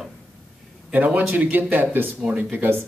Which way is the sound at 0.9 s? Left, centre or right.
Right.